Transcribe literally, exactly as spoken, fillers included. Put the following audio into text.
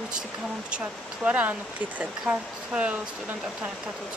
ვიცი, გამომრჩა თუ არა, ანუ ქართულ სტუდენტებთან ერთად.